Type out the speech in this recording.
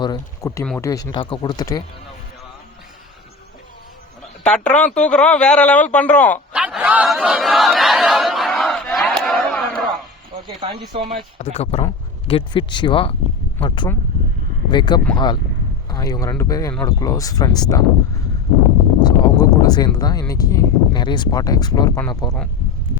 ஒரு குட்டி மோட்டிவேஷன் டாக்கை கொடுத்துட்டு தட்டுறோம், தூக்குறோம், வேற லெவல் பண்றோம். Okay, thank you so much. அதுக்கப்புறம் கெட் ஃபிட் சிவா மற்றும் வேக்கப் மஹால், இவங்க ரெண்டு பேரும் என்னோடய க்ளோஸ் ஃப்ரெண்ட்ஸ் தான். ஸோ அவங்க கூட சேர்ந்து தான் இன்றைக்கி நிறைய ஸ்பாட்டை எக்ஸ்ப்ளோர் பண்ண போகிறோம்.